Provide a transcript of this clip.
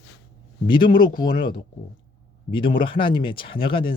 믿음으로 구원을 얻었고 믿음으로 하나님의 자녀가 된.